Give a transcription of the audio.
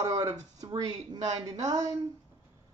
Out of 399.